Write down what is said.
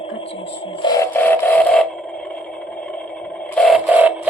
Kaçıyorsunuz.